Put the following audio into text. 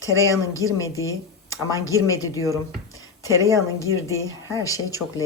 Tereyağının girmediği, aman girmedi diyorum. Tereyağının girdiği her şey çok lezzetli.